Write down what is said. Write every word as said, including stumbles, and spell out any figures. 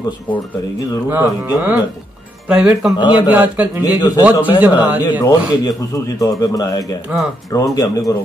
को सपोर्ट करेगी, जरूर हाँ, करेगी, क्यों नहीं करती? प्राइवेट कंपनियां भी आजकल इंडिया की बहुत चीजें बना रही हैं। ड्रोन के लिए खुसूसी तौर पे बनाया गया है, हाँ। ड्रोन के हमले को।